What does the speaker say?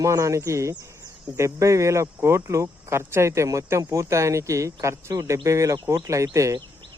నిర్మాణానికి 70,000 కోట్లు ఖర్చు అయితే, మొత్తం పూర్తయ్యానికి ఖర్చు 70,000 కోట్లు అయితే.